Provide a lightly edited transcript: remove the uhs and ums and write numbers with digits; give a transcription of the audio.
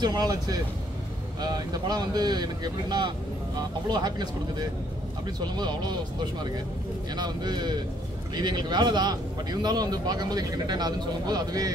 ரொம்ப நாள் ஆச்சு. இந்த படம் வந்து எனக்கு எப்படின்னா அவ்வளோ ஹாப்பினஸ் கொடுக்குது அப்படின்னு சொல்லும்போது அவ்வளோ சந்தோஷமாக இருக்குது. ஏன்னா வந்து இது எங்களுக்கு வேலை தான், பட் இருந்தாலும் வந்து பார்க்கும்போது எங்களுக்கு என்டர்டைன் ஆகுதுன்னு சொல்லும்போது அதுவே.